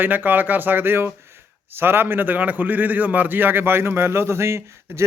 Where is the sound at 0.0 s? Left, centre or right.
Right.